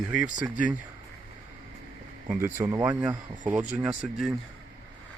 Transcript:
Підігрів сидінь, кондиціонування, охолодження сидінь.